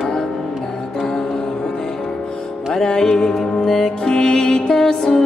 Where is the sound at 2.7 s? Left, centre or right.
Left.